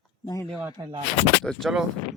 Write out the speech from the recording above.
નહીં લેવા થાય લાકડા. તો ચલો.